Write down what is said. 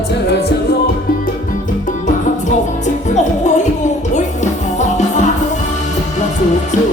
เจอจะลบ มาพบที่ โอ้โหพี่กู อุ้ย และถูก